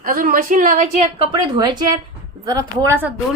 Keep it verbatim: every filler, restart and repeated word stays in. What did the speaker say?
अजून मशीन लावायची आहे, कपडे धुवायचे आहेत. जरा थोडासा दोन.